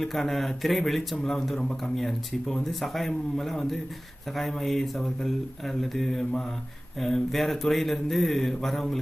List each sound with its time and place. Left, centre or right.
0.0 s speech: centre